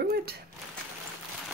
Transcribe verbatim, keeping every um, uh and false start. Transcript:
It.